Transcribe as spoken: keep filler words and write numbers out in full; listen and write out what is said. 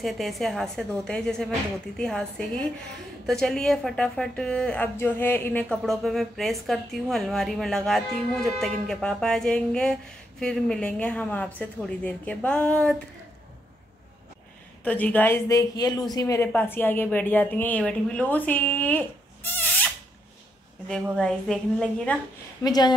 तैसे हाथ से धोते हैं जैसे मैं धोती थी हाथ से ही। तो चलिए फटाफट अब जो है इन्हें कपड़ों पे मैं प्रेस करती हूँ, अलमारी में लगाती हूँ, जब तक इनके पापा आ जाएंगे। फिर मिलेंगे हम आपसे थोड़ी देर के बाद। तो जी गाइस देखिए लूसी मेरे पास ही आगे बैठ जाती हैं, ये बैठी हुई लूसी, देखो गाइस देखने लगी ना। मैं जहाँ।